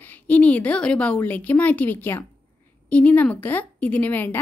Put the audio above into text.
ഇനി ഇത് ഒരു ബൗളിലേക്ക് മാറ്റി വെക്കാം. ഇനി നമുക്ക് ഇതിന് വേണ്ട